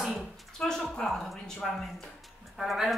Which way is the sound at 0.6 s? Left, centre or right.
Centre.